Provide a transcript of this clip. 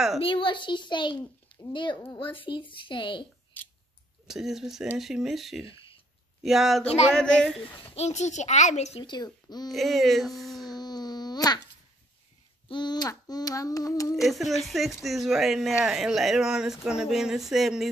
Then what she say? Then what she say? She just been saying she miss you. Y'all, the weather. And Teacher, I miss you too. Is it's in the 60s right now, and later on it's going to be in the 70s.